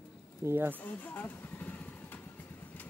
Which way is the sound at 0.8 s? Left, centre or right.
Left.